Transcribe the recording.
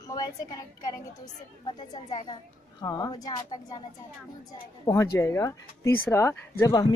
Mobile से connect करेंगे तो उससे पता चल जाएगा। हाँ, और जहाँ तक जाना चाहते पहुँच जाएगा। पहुँच जाएगा। तीसरा, जब हम।